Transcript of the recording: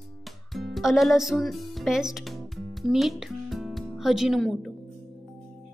आलं लसूण पेस्ट, मीठ, अजिनोमोटो.